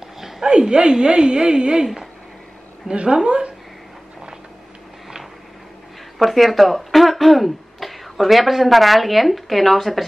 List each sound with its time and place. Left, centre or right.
0.5 s a woman's voice: right
2.9 s a woman's voice: right
6.1 s speech: centre